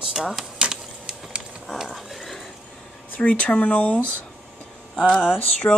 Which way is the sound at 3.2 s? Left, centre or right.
Left.